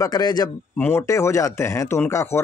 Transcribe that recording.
बकरे जब मोटे हो जाते हैं तो उनका।